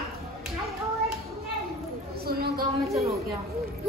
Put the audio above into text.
सुनो, गांव में चलो क्या?